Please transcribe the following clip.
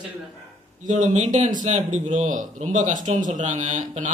இதோட மெயின்டெனன்ஸ்லாம் எப்படி ப்ரோ? ரொம்ப கஷ்டம்னு சொல்கிறாங்க. இப்போ.